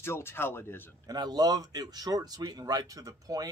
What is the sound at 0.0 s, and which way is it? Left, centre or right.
Speech, left.